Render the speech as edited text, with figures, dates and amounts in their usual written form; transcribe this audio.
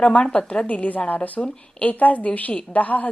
प्रमाणपत्र दिली जाणार असून एकाच दिवशी 10.